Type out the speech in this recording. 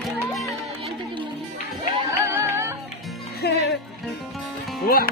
Dua.